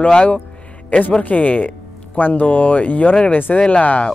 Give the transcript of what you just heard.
Lo hago es porque cuando yo regresé de la